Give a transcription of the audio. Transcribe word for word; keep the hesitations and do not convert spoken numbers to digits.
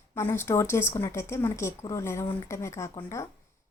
మనం స్టోర్ చేసుకున్నట్టయితే మనకి ఎక్కువ రోజులు నిల్వ ఉండటమే కాకుండా.